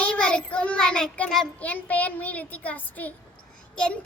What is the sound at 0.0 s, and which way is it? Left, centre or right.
Child singing, centre.